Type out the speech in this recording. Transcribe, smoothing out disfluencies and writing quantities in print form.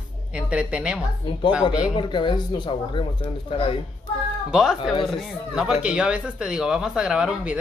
Entretenemos. Un poco también, porque a veces nos aburrimos también de estar ahí. Vos te aburrís. No, porque yo a veces te digo, vamos a grabar un video.